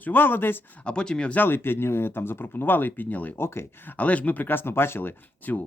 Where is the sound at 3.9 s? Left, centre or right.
Left.